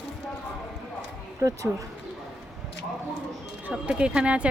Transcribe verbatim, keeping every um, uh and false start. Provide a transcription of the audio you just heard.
প্রচুর। সব থেকে এখানে আছে।